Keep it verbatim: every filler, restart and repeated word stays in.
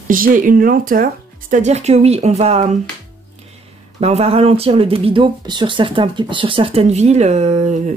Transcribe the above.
J'ai une lenteur, c'est-à-dire que oui, on va, bah, on va ralentir le débit d'eau sur certains, sur certaines villes. Euh,